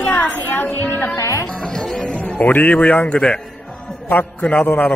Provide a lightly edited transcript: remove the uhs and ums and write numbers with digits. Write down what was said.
オリーブヤングでパックなどなど。